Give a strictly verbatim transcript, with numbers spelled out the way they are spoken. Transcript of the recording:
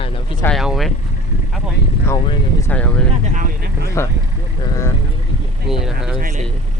แล้วพี่ชัยเอาไหม ครับผม เอาไหมเนี่ยพี่ชัยเอาไหม น่าจะเอาอยู่นะเอาอยู่ อ่านี่นะฮะ ใช่เลย สี